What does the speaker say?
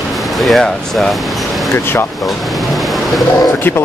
But yeah, it's a good shop though. So keep a